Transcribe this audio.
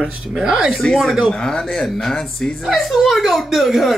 Man, I actually want to go. 9? They had 9 seasons. I actually want to go duck hunting.